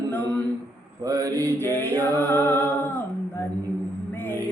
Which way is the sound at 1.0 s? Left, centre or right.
Right.